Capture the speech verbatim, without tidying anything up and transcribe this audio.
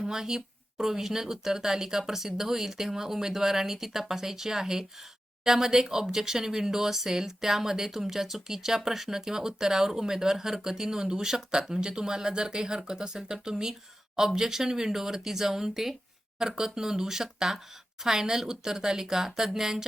ही provisional उत्तर तालिका प्रसिद्ध होईल तेव्हा उमेदवारांनी ती तपासायची आहे. त्यामध्ये एक ऑब्जेक्शन विंडो असेल, त्यामध्ये तुमच्या चुकीच्या प्रश्न किंवा उत्तरावर उमेदवार हरकती नोंदवू शकतात. म्हणजे तुम्हाला जर काही हरकत असेल तर तुम्ही ऑब्जेक्शन विंडोवरती जाऊन ते हरकत नोंदवू शकता. फायनल उत्तर तालिका तज्ज्ञांच्या.